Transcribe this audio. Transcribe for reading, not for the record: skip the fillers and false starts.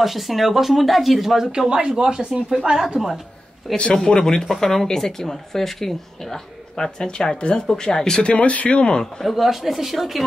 Gosto, assim, né? Eu gosto muito da Adidas, mas o que eu mais gosto, assim, foi barato, mano. Foi esse aqui. Seu puro é bonito pra caramba, pô. Esse aqui, mano. Foi, acho que, sei lá, 400 reais, 300 e poucos reais. E você tem mais estilo, mano. Eu gosto desse estilo aqui, mano.